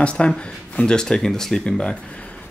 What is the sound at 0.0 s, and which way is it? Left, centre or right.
Speech, left.